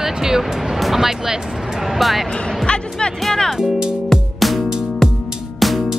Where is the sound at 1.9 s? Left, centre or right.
Centre.